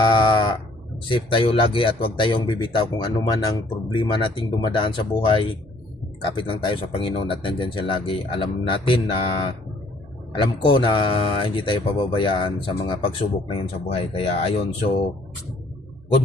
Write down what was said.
Safe tayo lagi at huwag tayong bibitaw kung ano man ang problema nating dumadaan sa buhay. Kapit lang tayo sa Panginoon at nandyan siya lagi. Alam natin na, alam ko na hindi tayo pababayaan sa mga pagsubok na yun sa buhay. Kaya ayun, so good.